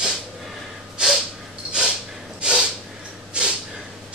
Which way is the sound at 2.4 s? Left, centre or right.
Centre.